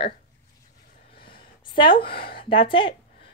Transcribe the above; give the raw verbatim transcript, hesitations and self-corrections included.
So that's it.